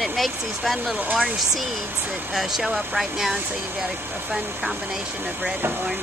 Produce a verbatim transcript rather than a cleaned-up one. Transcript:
It makes these fun little orange seeds that uh, show up right now, and so you've got a, a fun combination of red and orange.